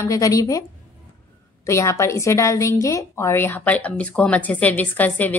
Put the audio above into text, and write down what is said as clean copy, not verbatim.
के करीब है। तो यहाँ पर इसे डाल देंगे और यहाँ पर अब इसको हम अच्छे से विस्कर से।